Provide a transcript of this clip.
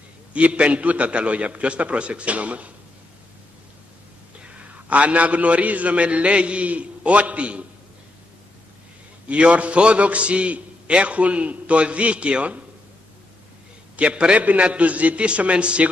Είπεν τούτα τα λόγια, ποιος τα πρόσεξε όμως; Αναγνωρίζομαι, λέγει, ότι οι Ορθόδοξοι έχουν το δίκαιο και πρέπει να τους ζητήσουμε συγγνώμη.